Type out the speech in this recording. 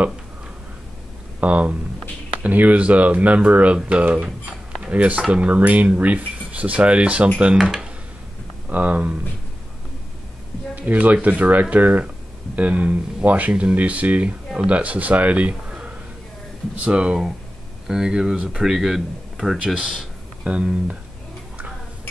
Up. And he was a member of the, I guess, the Marine Reef Society something. He was like the director in Washington, D.C. of that society. So I think it was a pretty good purchase, and